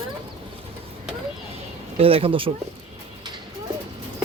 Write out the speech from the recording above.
এই দেখেন দর্শক।